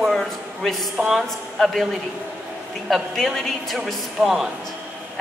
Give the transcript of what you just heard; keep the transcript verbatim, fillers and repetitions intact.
Words, responsibility. The ability to respond.